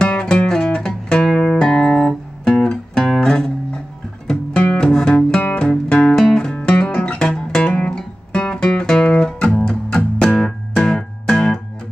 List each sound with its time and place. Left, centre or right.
0.0 s music: centre
1.6 s guitar: centre
4.7 s music: centre